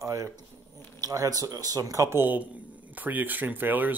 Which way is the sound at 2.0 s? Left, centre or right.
Right.